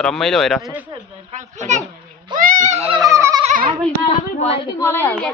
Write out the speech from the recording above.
रमाइलो भइरहेको छ।